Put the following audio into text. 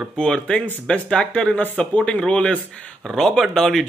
Poor Things. Best Actor in a Supporting Role is Robert Downey.